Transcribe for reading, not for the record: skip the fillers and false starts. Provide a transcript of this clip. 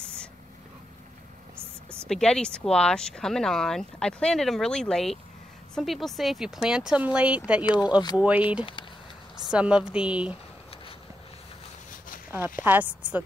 Spaghetti squash coming on. I planted them really late. Some people say if you plant them late that you'll avoid some of the pests.